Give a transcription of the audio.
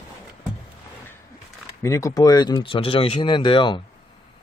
미니쿠퍼의 좀 전체적인 실내인데요.